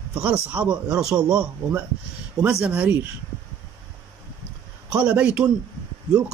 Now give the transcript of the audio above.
فقال الصحابة: يا رسول الله، وما الزمهرير؟ قال: بيت يلقى.